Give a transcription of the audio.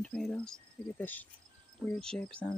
Tomatoes. They get this weird shapes on.